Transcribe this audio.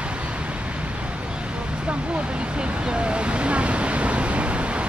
До Стамбула долететь 12.